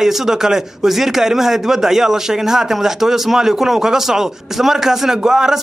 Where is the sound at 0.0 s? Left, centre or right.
Centre.